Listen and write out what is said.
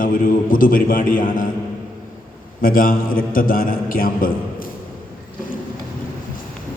ഒരു പൊതുപരിപാടിയാണ് മെഗാ രക്തദാന ക്യാമ്പ്.